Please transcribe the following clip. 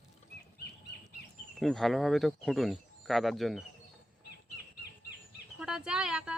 তুমি ভালোভাবে তো খুঁটোনি কাদার জন্য। খোঁটা যায় একা।